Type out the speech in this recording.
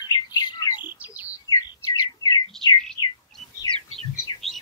(no speech)